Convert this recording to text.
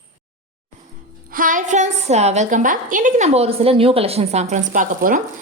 Hi friends, welcome back. இன்றைக்கி நம்ம ஒரு சில நியூ கலெக்ஷன்ஸ் தான் ஃப்ரெண்ட்ஸ் பார்க்க போகிறோம்.